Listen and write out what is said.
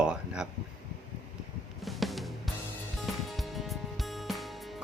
นะครับ